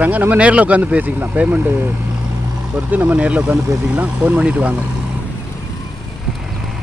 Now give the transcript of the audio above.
நம்ம நேரில் உட்காந்து பேசிக்கலாம். பேமெண்ட்டு பொறுத்து நம்ம நேரில் உட்காந்து பேசிக்கலாம். ஃபோன் பண்ணிவிட்டு வாங்க.